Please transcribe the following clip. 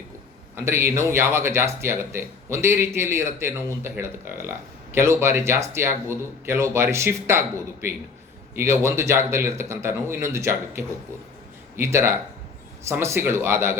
ಅಂದರೆ ಈ ನೋವು ಯಾವಾಗ ಜಾಸ್ತಿ ಆಗುತ್ತೆ, ಒಂದೇ ರೀತಿಯಲ್ಲಿ ಇರುತ್ತೆ ನೋವು ಅಂತ ಹೇಳೋದಕ್ಕಾಗಲ್ಲ. ಕೆಲವು ಬಾರಿ ಜಾಸ್ತಿ ಆಗ್ಬೋದು, ಕೆಲವು ಬಾರಿ ಶಿಫ್ಟ್ ಆಗ್ಬೋದು ಪೇಯ್ನ್. ಈಗ ಒಂದು ಜಾಗದಲ್ಲಿರ್ತಕ್ಕಂಥ ನೋವು ಇನ್ನೊಂದು ಜಾಗಕ್ಕೆ ಹೋಗ್ಬೋದು. ಈ ಥರ ಸಮಸ್ಯೆಗಳು ಆದಾಗ.